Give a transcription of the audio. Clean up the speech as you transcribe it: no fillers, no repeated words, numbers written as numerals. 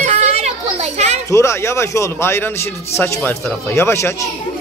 Tuğra yavaş oğlum. Ayranı şimdi saçma her tarafa. Yavaş aç.